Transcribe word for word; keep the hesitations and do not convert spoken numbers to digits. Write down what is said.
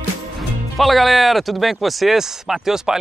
Fala galera, tudo bem com vocês? Matheus Palim.